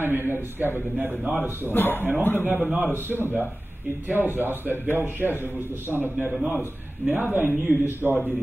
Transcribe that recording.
In, they discovered the Nabonidus cylinder, and on the Nabonidus cylinder, it tells us that Belshazzar was the son of Nabonidus. Now they knew this guy did